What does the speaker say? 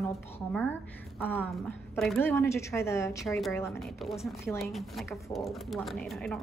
Palmer. But I really wanted to try the cherry berry lemonade, but wasn't feeling like a full lemonade. I don't